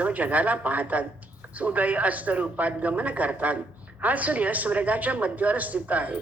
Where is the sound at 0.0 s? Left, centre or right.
Right.